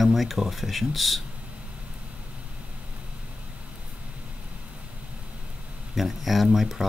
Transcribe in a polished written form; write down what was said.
My coefficients. I'm going to add my